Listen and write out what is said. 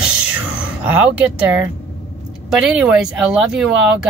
I'll get there. But anyways, I love you all.